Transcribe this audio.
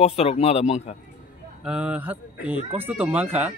Kosto rok ma da mankha? Kosto to mankha.